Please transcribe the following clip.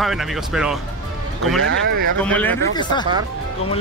Saben, amigos, pero como el Enrique está.